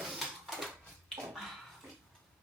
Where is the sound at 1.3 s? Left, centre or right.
Centre.